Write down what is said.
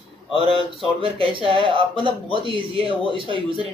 और सॉफ्टवेयर कैसा है आप, मतलब बहुत ही ईजी है वो, इसका यूज़र।